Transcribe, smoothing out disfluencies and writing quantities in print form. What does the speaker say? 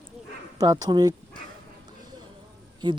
প্রাথমিক।